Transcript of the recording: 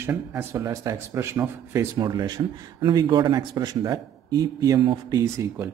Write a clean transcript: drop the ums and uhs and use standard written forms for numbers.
As well as the expression of phase modulation, and we got an expression that EPM of t is equal